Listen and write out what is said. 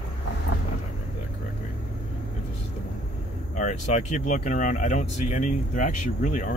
If I remember that correctly. If this is the one. All right, so I keep looking around. I don't see any. There actually really aren't.